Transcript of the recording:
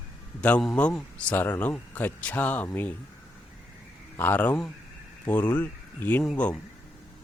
தம்மம் சரணம் கச்சாமி. அறம், பொருள், இன்பம்.